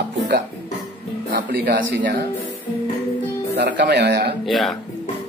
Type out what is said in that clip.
Buka aplikasinya. Kita rekam ya. Ya.